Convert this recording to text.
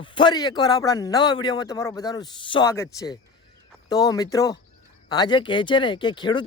ફરી એકવાર આપણા નવા વિડીયોમાં તમારું બધાનું સ્વાગત છે. તો મિત્રો, આજે કહે છે ને કે ખેડૂત.